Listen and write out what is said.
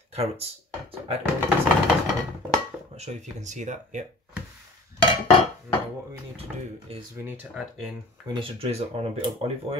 Carrots. So add all of this in as well. Not sure if you can see that. Yep. Now what we need to do is we need to drizzle on a bit of olive oil.